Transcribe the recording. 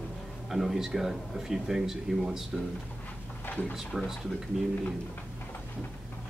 I know he's got a few things that he wants to express to the community, and